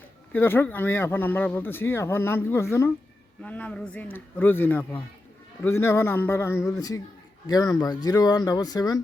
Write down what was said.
প্রিয় দর্শক, আমি আপনার নাম্বার বলতেছি। আপনার নাম কি বলছে যেন? আমার নাম রুজিনা। রোজিনা আপা। রোজিনা আপা নাম্বার আমি বলতেছি, গ্রামের নাম্বার 0177।